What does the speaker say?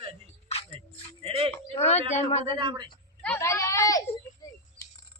જય માતાજી.